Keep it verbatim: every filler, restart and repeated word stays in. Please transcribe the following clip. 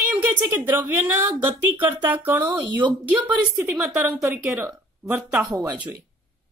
એમ કે છે કે દ્રવ્યના ગતિ કરતા કણો યોગ્ય પરિસ્થિતિમાં તરંગ તરીકે વર્તતા હોવા જોઈએ.